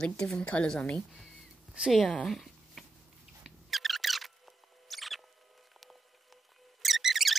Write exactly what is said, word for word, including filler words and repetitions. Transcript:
Like different colors on me. So yeah.